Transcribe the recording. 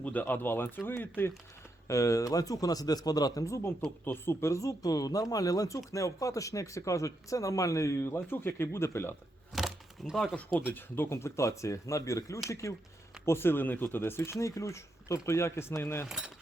Буде А2 ланцюги йти. Ланцюг у нас іде з квадратним зубом, тобто суперзуб. Нормальний ланцюг, не обкаточний, як всі кажуть. Це нормальний ланцюг, який буде пиляти. Також входить до комплектації набір ключиків. Посилений тут іде свічний ключ, тобто якісний, не.